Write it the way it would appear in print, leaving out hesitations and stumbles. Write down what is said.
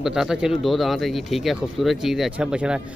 बताता चलूँ, दो दांत है जी, ठीक है, खूबसूरत चीज़ है, अच्छा बछड़ा है।